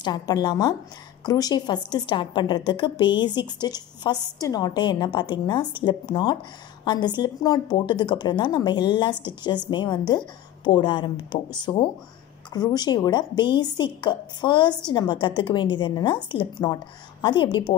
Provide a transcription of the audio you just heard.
Start பண்ணலாமா? Crochet first start பண்ணுறதுக்கு பேசிக் stitch first நாட்டே என்ன பார்த்தீங்கன்னா ஸ்லிப் not. அந்த ஸ்லிப் not போட்டதுக்கப்புறம் தான் நம்ம எல்லா ஸ்டிச்சஸுமே வந்து போட ஆரம்பிப்போம். ஸோ க்ரூஷேவோட பேசிக் ஃபர்ஸ்ட் நம்ம கற்றுக்க வேண்டியது என்னென்னா ஸ்லிப் not. அது எப்படி